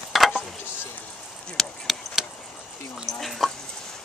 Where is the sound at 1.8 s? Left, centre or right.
Centre.